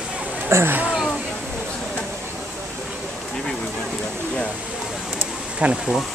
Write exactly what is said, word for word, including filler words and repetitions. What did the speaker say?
Maybe we went to that. Yeah. Kind of cool.